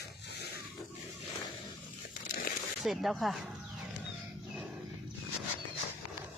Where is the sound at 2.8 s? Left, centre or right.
Centre.